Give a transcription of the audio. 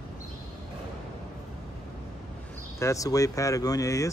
That's the way Patagonia is.